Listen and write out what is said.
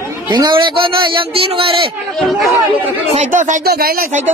Yenghaure ko noi, yam thi nungaire. Side to, side to, gari lai, side to.